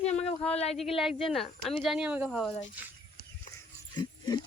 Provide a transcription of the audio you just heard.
আমাকে ভালো লাগছে কি লাগছে না, আমি জানি আমাকে ভালো লাগছে।